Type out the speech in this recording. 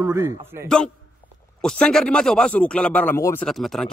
Donc o 5 heures du matin, o b'a sɔrɔ u tilala baara la, mɔgɔw bɛ se ka tɛmɛ tranquille.